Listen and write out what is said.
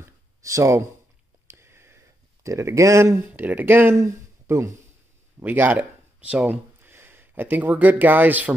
So did it again, did it again, boom, we got it. So I think we're good, guys, from